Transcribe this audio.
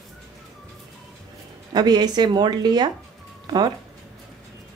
अभी ऐसे मोड़ लिया और।